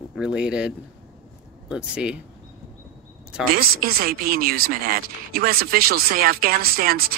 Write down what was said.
Related. Let's see. This is AP News Minute. U.S. officials say Afghanistan's